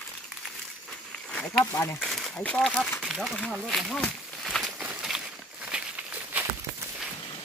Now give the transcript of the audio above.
ไปครับ บาดนี้ ไปต่อครับ เดี๋ยวก็ฮอดรถแล้วเฮา